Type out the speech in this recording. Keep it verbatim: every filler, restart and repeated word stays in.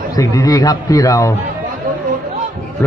สิ่งดีๆครับที่เรา